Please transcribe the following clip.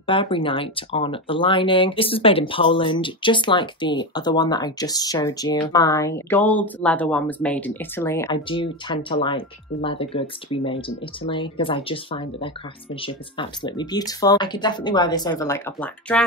Burberry Night on the lining. This was made in Poland, just like the other one that I just showed you. My gold leather one was made in Italy. I do tend to like leather goods to be made in Italy because I just find that their craftsmanship is absolutely beautiful. I could definitely wear this over like a black dress.